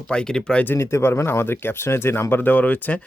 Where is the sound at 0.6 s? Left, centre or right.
Left.